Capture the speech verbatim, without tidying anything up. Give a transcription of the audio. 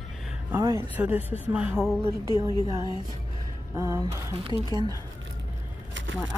All right, so this is my whole little deal, you guys. Um, I'm thinking my